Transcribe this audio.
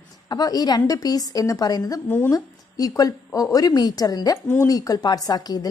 അപ്പോൾ ഈ 2 പീസ് എന്ന് പറയുന്നത് 3 ഈക്വൽ, 1 മീറ്ററിന്റെ 3 ഈക്വൽ പാർട്സ് ആക്കിയതിൽ.